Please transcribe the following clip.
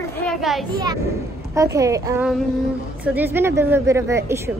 Here, guys. Yeah. Okay, so there's been a little bit of an issue.